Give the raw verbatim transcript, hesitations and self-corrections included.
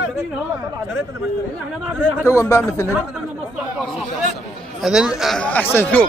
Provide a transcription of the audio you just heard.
تو انباع مثلهن. هذا أحسن ثوب.